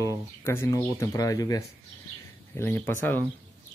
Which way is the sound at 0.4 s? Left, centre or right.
Centre.